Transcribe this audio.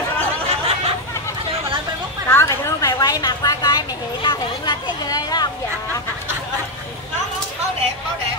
Đó mày đưa mày quay mặt qua coi, mày hiện tao hiện lên thấy ghê đó ông già. Bao đẹp, bao đẹp.